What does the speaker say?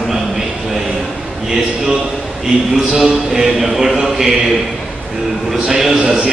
Mezcla y esto, incluso me acuerdo que por los años hacía.